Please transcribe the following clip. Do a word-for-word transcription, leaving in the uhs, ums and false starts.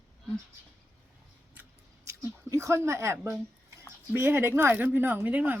มีคนมาแอบเบิง บีให้เด็กหน่อยกันพี่น้องมีเด็กหน่อย